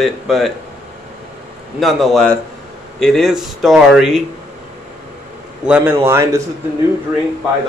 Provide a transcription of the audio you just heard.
But nonetheless, it is Starry Lemon Lime. This is the new drink by the